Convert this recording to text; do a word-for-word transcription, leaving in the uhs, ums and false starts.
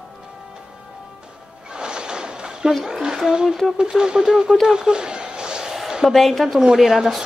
Ma Draco, Draco, Draco, Draco, Draco. Vabbè, intanto morirà da solo.